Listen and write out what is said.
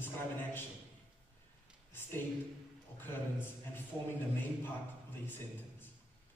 Describe an action, a state, occurrence, and forming the main part of a sentence.